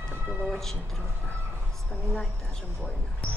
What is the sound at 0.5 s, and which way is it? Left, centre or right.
Speech, centre.